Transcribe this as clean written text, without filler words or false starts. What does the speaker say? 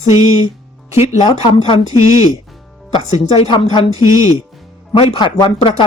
4. คิดแล้วทำทันที ตัดสินใจทำทันที ไม่ผัดวันประกัน